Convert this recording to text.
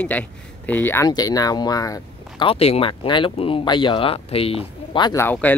Anh chị. Thì anh chị nào mà có tiền mặt ngay lúc bây giờ thì quá là ok.